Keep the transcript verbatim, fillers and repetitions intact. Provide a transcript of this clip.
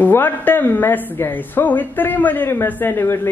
What a mess guys. ഓ, ഇത്രയും വലിയൊരു mess എന്റെ വീട്ടിൽ.